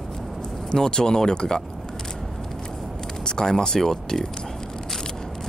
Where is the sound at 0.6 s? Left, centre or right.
Centre.